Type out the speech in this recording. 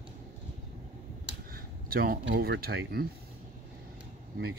Don't over tighten. Make